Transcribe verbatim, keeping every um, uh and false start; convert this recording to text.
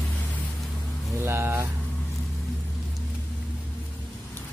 Inilah.